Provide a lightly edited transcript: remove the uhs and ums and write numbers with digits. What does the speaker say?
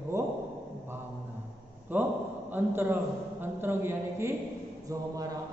वो भावना। तो अंतरंग, अंतरंग यानी कि जो हमारा।